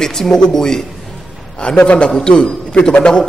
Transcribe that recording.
Petit moko boye ando avanda kote oyo mpe tobanda.